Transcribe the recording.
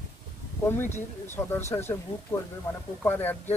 কমিটির সদস্য এসে বুক করবে, মানে প্রপার অ্যাড্রেস।